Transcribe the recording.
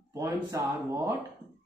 Points are what?